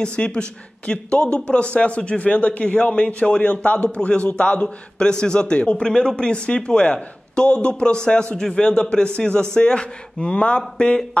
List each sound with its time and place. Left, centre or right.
0.0 s a man's voice: left